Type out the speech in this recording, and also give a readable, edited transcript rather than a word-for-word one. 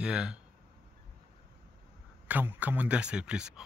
Yeah. Come on that side, please.